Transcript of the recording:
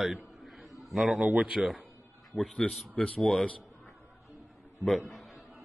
And I don't know which this was, but.